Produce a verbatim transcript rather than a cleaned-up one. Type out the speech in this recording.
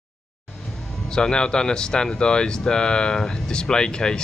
So I've now done a standardized uh, display case.